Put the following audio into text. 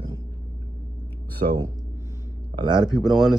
So a lot of people don't understand.